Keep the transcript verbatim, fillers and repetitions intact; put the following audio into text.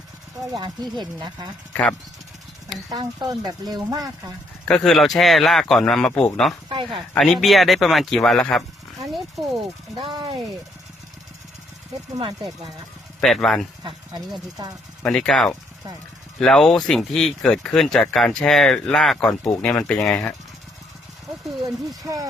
ก็อย่างที่เห็นนะคะ ครับ มันตั้งต้นแบบเร็วมากค่ะ ก็คือเราแช่รากก่อนนำมาปลูกเนาะ ใช่ค่ะ อันนี้เบี้ยได้ประมาณกี่วันแล้วครับ อันนี้ปลูกได้ได้ประมาณแปดวันละ แปดวัน ค่ะวันนี้วันที่เก้า วันที่เก้า ใช่ แล้วสิ่งที่เกิดขึ้นจากการแช่รากก่อนปลูกเนี่ยมันเป็นยังไงฮะ ก็คืออันที่แช่